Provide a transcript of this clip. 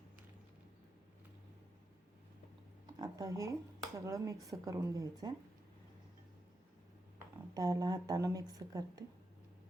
आता हे सगळं मिक्स करून घ्यायचं आहे. आता याला हातानं मिक्स करते.